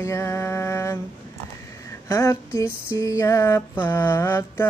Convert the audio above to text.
Hati siapa.